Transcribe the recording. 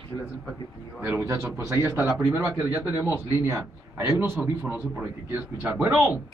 Se le hace el paquetillo. De los muchachos, pues ahí está la primera que ya tenemos línea. Ahí hay unos audífonos por el que quiere escuchar. Bueno.